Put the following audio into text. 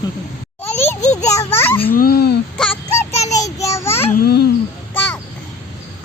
ಎಲ್ಲಿದ್ದೀಯವ್ವ? ಕಕ್ಕ ತರ ಇದೆಯವ್ವ.